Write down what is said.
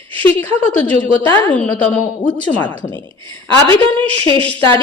শিক্ষাগত যোগ্যতা ন্যূনতম উচ্চ মাধ্যমিক। আবেদনের শেষ তারিখ।